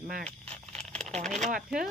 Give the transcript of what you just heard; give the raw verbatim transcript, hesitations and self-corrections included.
มาก ขอให้รอดเถอะ